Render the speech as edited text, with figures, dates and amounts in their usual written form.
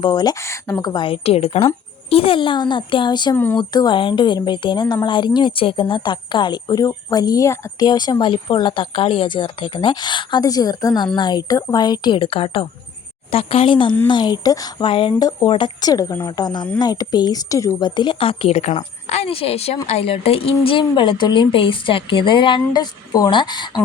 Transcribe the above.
പോലെ നമുക്ക് വഴറ്റിയെടുക്കണം. ഇതെല്ലാം ഒന്ന് അത്യാവശ്യം മൂത്ത് വഴണ്ട് വരുമ്പോഴത്തേനും നമ്മൾ അരിഞ്ഞു വെച്ചേക്കുന്ന തക്കാളി, ഒരു വലിയ അത്യാവശ്യം വലിപ്പമുള്ള തക്കാളിയാണ് ചേർത്തേക്കുന്നത്. അത് ചേർത്ത് നന്നായിട്ട് വഴറ്റിയെടുക്കാം കേട്ടോ. തക്കാളി നന്നായിട്ട് വഴണ്ട് ഉടച്ചെടുക്കണം കേട്ടോ. നന്നായിട്ട് പേസ്റ്റ് രൂപത്തിൽ ആക്കിയെടുക്കണം. അതിനുശേഷം അതിലോട്ട് ഇഞ്ചിയും വെളുത്തുള്ളിയും പേസ്റ്റ് ആക്കിയത് 2 സ്പൂണ്.